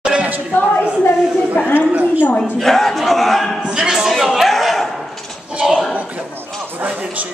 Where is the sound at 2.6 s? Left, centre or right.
Centre.